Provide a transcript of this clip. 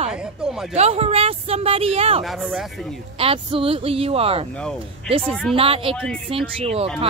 I am doing my job. Go harass somebody else. I'm not harassing you. Absolutely you are. Oh, no. This is not a consensual.